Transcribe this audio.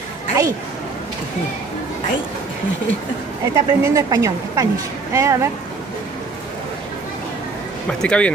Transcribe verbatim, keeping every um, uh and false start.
Ahí. Ahí. Está aprendiendo español, Spanish. Eh, a ver. Mastica bien.